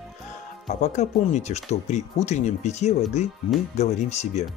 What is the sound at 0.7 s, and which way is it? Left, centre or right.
Speech, left.